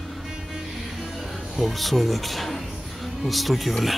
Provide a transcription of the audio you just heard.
Аукционник выстукивали.